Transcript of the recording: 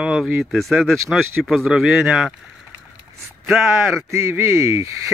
Niesamowity. Serdeczności, pozdrowienia. Star TV.